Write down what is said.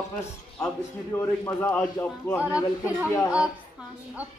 वापस। अब इसमें भी और एक मज़ा, आज आपको हमने welcome किया है।